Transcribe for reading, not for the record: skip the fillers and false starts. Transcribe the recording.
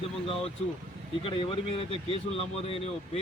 ఉద్యమం కావచ్చు, ఇక్కడ ఎవరి మీదైతే కేసులు నమోదైనాయో.